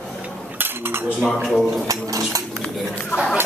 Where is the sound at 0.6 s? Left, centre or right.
Right.